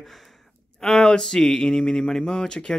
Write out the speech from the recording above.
Let's see. Eeny, meeny, miny, mo, check.